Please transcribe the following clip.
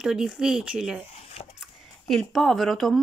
Difficile. Il povero Tommaso.